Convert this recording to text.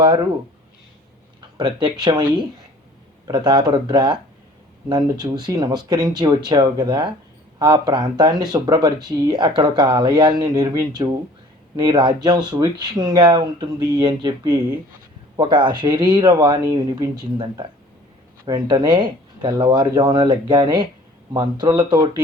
వారు ప్రత్యక్షమయ్యి, ప్రతాపరుద్ర, నన్ను చూసి నమస్కరించి వచ్చావు కదా, ఆ ప్రాంతాన్ని శుభ్రపరిచి అక్కడ ఒక ఆలయాన్ని నిర్మించు, నీ రాజ్యం సుభిక్షంగా ఉంటుంది అని చెప్పి ఒక అశరీరవాణి వినిపించిందంట. వెంటనే తెల్లవారుజామున లెగ్గానే మంత్రులతోటి.